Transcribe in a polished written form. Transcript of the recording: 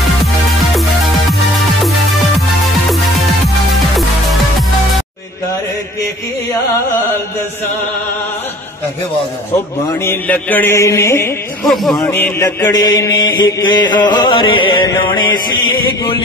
کر کے خیال دساں۔ او بانی لکڑی نی، او بانی لکڑی نی ہک ہور لونی سی۔